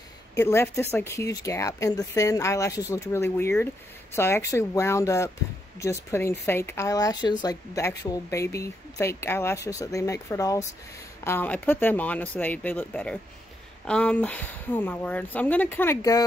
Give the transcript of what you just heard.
It left this like huge gap, and the thin eyelashes looked really weird. So I actually wound up just putting fake eyelashes, like the actual baby fake eyelashes that they make for dolls. I put them on so they look better. Oh my word. So I'm going to kind of go